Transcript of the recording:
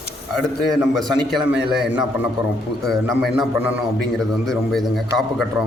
அடுத்து நம்ம சனிக்கிழமையில் என்ன பண்ண போகிறோம், நம்ம என்ன பண்ணணும் அப்படிங்கிறது வந்து ரொம்ப இதுங்க. காப்பு கட்டுறோம்.